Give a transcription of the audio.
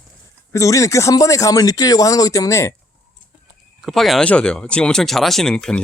그래서 우리는 그 한 번의 감을 느끼려고 하는 거기 때문에 급하게 안 하셔도 돼요. 지금 엄청 잘하시는 편이에요.